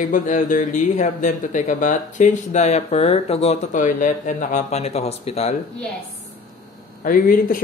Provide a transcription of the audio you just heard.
Elderly, help them to take a bath, change diaper, to go to toilet, and accompany to hospital? Yes. Are you willing to